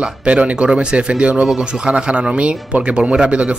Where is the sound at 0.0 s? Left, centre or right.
Right.